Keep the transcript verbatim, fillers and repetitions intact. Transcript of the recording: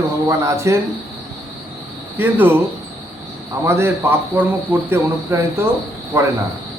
ভগবান আছেন, কিন্তু আমাদের পাপকর্ম করতে অনুপ্রাণিত করে না।